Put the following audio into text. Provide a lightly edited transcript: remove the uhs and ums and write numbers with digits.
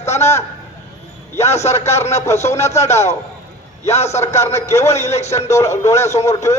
असताना या सरकारनं फसवण्याचा डाव, या सरकारनं केवळ इलेक्शन डोळ्यासमोर ठेवून.